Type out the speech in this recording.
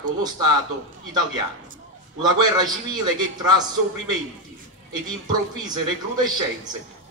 Lo Stato italiano. Una guerra civile che tra assoprimenti ed improvvise recrudescenze.